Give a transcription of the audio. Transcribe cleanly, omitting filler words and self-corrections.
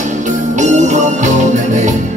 Uno come me.